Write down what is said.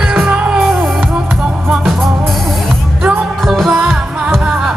Alone, don't call my phone. Don't come by my house.